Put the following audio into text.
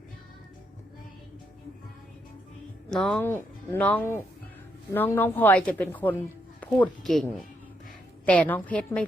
น้องพลอยจะเป็นคนพูดเก่ง แต่น้องเพชรไม่